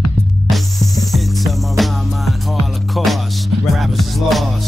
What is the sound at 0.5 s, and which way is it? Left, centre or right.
Music, centre.